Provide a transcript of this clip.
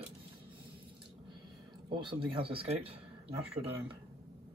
Oh, something has escaped. An Astrodome.